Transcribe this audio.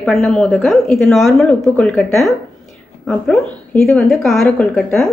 பண்ண மோதகம். இது நார்மல் உப்பு கொழுக்கட்டை. அப்புறம் இது வந்து கார கொழுக்கட்டை.